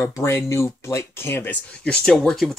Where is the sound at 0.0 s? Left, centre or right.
Left.